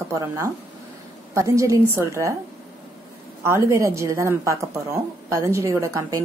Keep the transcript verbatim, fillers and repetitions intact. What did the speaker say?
போறோம்னா பதஞ்சலின்னு சொல்ற aloe vera gel தான் நம்ம பார்க்க போறோம். பதஞ்சலியோட கம்பெனி.